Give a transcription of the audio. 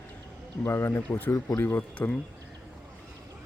বাগানে প্রচুর পরিবর্তন।